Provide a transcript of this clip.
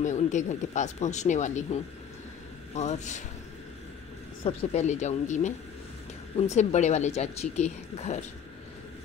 मैं उनके घर के पास पहुंचने वाली हूँ और सबसे पहले जाऊंगी मैं उनसे बड़े वाले चाची के घर।